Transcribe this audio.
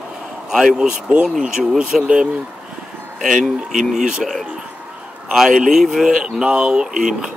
I was born in Jerusalem and in Israel. I live now in